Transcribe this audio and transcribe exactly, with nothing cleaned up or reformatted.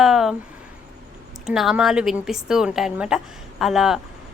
నామాలు వినిపిస్తూ ఉంటాయన్నమాట. అలా.